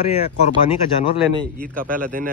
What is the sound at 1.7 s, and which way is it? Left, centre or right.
Speech, right.